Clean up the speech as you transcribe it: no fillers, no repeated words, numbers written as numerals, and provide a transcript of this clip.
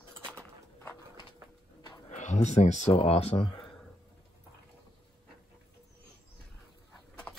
Oh, this thing is so awesome.